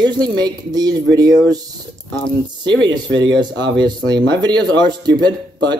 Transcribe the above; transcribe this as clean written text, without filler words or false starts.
Usually make these videos, serious videos, obviously. My videos are stupid, but